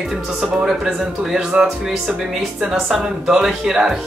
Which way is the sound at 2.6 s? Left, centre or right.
Centre.